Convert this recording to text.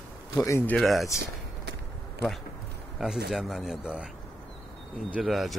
Bu incir ağacı. Bak nasıl canlanıyor doğa. İncir ağacı.